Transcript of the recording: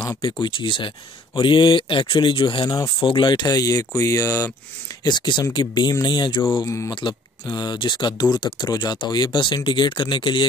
पे कोई चीज़ है। और ये एक्चुअली जो है ना फॉग लाइट है, ये कोई इस किस्म की बीम नहीं है जो मतलब जिसका दूर तक थ्रो जाता हो। ये बस इंडिकेट करने के लिए।